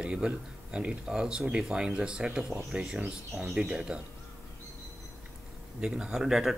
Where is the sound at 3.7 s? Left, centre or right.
Centre.